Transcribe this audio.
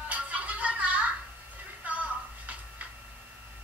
괜찮나? 재밌다.